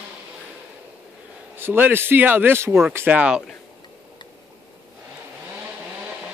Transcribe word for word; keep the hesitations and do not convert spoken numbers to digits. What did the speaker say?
So let us see how this works out.